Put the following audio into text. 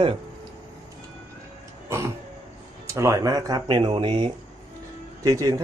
อ อร่อยมากครับเมนูนี้ จริงๆ